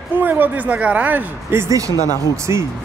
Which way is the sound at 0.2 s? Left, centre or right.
Right.